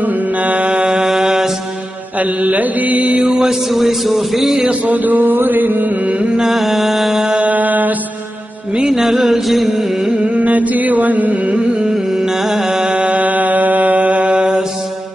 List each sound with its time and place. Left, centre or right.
0.0 s mantra: right
1.0 s mantra: centre
2.1 s mantra: right
3.3 s a man's voice: centre
4.8 s mantra: right
6.4 s music: centre
7.4 s mantra: right
9.0 s music: centre
10.3 s mantra: right
11.5 s carnatic music: right
11.9 s music: centre
13.1 s mantra: right
13.9 s mantra: right